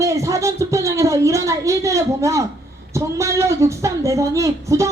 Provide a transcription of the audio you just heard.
사전투표장에서 일어날 일들을 보면 정말로 6.3 대선이 부정.